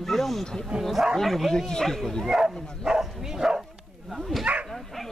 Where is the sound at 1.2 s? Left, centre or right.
Centre.